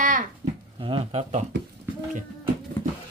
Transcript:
Tab tom.